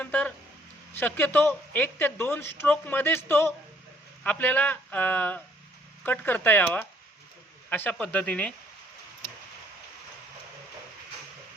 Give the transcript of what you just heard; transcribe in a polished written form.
नंतर शक्यतो 1 ते 2 स्ट्रोकमध्येच तो आपल्याला कट करता यावा अशा पद्धतीने.